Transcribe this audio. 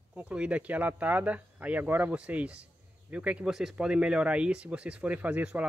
Concluída aqui a latada, aí agora vocês vê o que é que vocês podem melhorar aí se vocês forem fazer sua